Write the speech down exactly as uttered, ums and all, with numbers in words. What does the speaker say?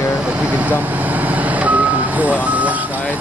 That he can dump, so that he can pull it on the one side.